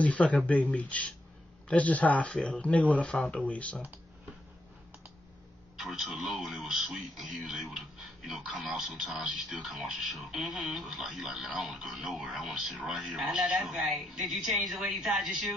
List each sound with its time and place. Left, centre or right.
0.0 s speech: centre
5.8 s speech: centre
6.3 s speech: centre